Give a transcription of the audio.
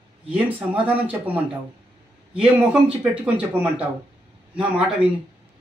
ఏం సమాధానం చెప్పమంటావు? ఏ ముఖం పెట్టుకొని చెప్పమంటావు? నా మాట విను.